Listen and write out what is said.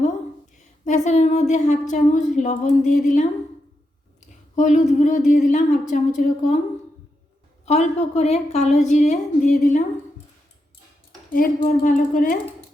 বেসনের মধ্যে হাফ চামচ লবণ দিয়ে দিলাম, হলুদ গুঁড়ো দিয়ে দিলাম হাফ চামচেরও কম, অল্প করে কালো জিরে দিয়ে দিলাম। এরপর ভালো করে